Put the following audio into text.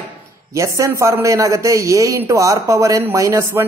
S n formula ಏನಾಗುತ್ತೆ? A into r power n minus one.